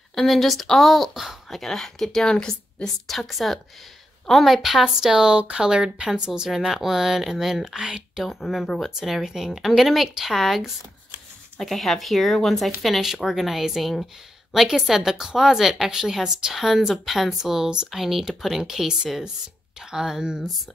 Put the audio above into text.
And then just all, oh, I gotta get down because this tucks up. All my pastel colored pencils are in that one. And then I don't remember what's in everything. I'm gonna make tags like I have here once I finish organizing. Like I said, the closet actually has tons of pencils I need to put in cases. Tons.